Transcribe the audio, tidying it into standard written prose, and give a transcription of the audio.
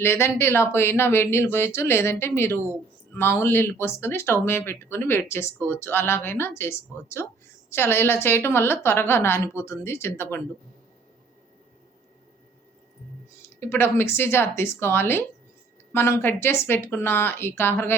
లేదంటే ఇలా పోయినా వేడి నీళ్ళు పోయొచ్చు, లేదంటే మీరు మామూలు నీళ్ళు పోసుకొని స్టవ్ మీద పెట్టుకొని వేడి చేసుకోవచ్చు, అలాగైనా చేసుకోవచ్చు. చాలా ఇలా చేయటం వల్ల త్వరగా నానిపోతుంది చింతపండు. ఇప్పుడు ఒక మిక్సీ జార్ తీసుకోవాలి. మనం కట్ చేసి పెట్టుకున్న ఈ కాకరకాయ.